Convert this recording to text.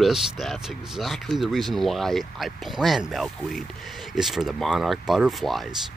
That's exactly the reason why I plant milkweed, is for the monarch butterflies.